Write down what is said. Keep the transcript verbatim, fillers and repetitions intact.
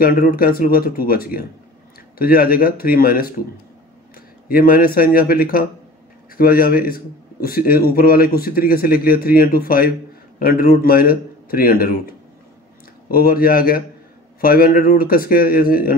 Under root cancel हुआ तो to बच गया, तो ये आ जाएगा three minus two. ये माइनस साइन यहाँ पे लिखा, इसके बाद यहाँ पे इस उसी ऊपर वाले को उसी तरीके से लिख लिया, three into five under root minus three under root over ये आ गया five under root का स्क्वायर।